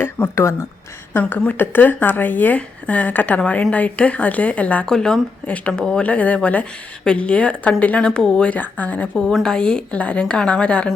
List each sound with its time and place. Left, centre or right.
0.2 s a woman's voice: centre
1.1 s a woman's voice: left
4.9 s a woman's voice: centre
9.1 s a woman's voice: centre